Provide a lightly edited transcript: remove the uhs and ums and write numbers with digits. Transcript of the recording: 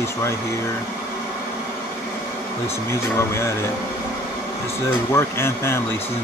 Right here. Play some music while we're at it. It says Work and Family Season.